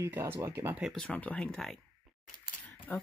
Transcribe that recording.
You guys where I get my papers from, so hang tight.